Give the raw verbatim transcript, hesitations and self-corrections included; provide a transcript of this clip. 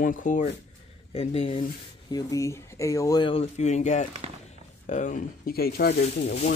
One cord, and then you'll be A O L if you ain't got, um, you can't charge everything at once.